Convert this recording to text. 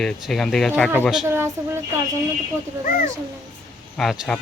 সেখান থেকে টাকা পয়সা হাসপাতালে আছে বলে তার জন্য তো প্রতিবেদনের সামনে আইছি। আচ্ছা।